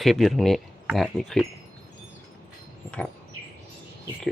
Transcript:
คลิปอยู่ตรงนี้นะฮะมีคลิป นะครับ